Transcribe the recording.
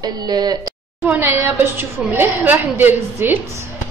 هنايا باش تشوفوا مليح راح ندير الزيت.